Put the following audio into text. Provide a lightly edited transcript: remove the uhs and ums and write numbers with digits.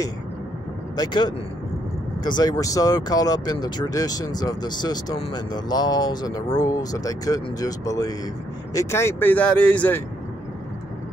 They couldn't, because they were so caught up in the traditions of the system and the laws and the rules that they couldn't just believe. It can't be that easy.